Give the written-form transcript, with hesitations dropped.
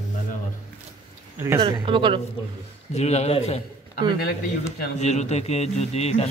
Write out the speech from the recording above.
আবার করো। জিরো দেখা যাচ্ছে। আপনি নাহলে একটা ইউটিউব চ্যানেল। 0 থেকে যদি এখানে।